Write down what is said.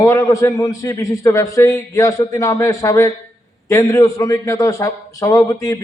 মোবারক হোসেন মুন্সি, বিশিষ্ট ব্যবসায়ী। গিয়াসউদ্দিন আহমেদ, সাবেক কেন্দ্রীয় শ্রমিক নেতা সভাপতি।